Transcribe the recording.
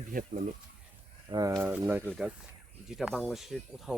ভিয়েতনামি নারকেল গাছ, যেটা বাংলাদেশে কোথাও।